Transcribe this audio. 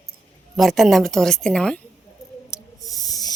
ಬರ್ತಂದ್ರೆ ತೋರಿಸ್ತೀನವ.